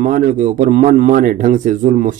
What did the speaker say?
मुसलमानों के ऊपर मन माने ढंग से जुल्म।